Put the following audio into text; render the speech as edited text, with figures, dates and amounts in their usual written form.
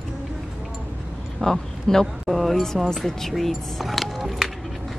Oh, nope. Oh, he smells the treats.